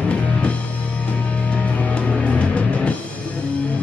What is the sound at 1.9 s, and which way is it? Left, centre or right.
Music, left.